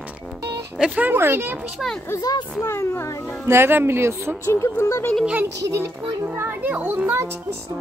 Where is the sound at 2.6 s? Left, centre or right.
Left.